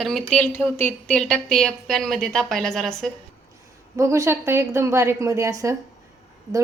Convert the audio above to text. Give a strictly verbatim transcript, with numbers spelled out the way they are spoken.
तर मी तेल ठेवते, तेल टाकते या पॅनमध्ये तापायला जरासं. बघू शकता एकदम बारीकमध्ये असं.